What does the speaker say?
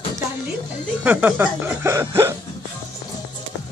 난리 난리 난리 난리.